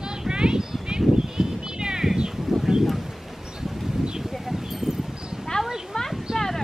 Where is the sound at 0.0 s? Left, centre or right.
Right.